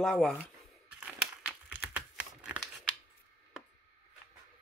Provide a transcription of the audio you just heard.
Flour.